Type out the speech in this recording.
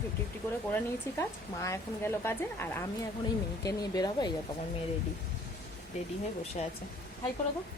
50-50 করে করে নিয়েছি কাজ। মা এখন গেল কাজে, আর আমি এখন এই মেয়েকে নিয়ে বেরোবো। এই দেখো আমার মেয়ে রেডি রেডি হয়ে বসে আছে। হাই করে দাও।